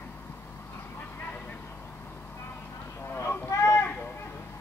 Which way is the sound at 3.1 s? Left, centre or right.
Left.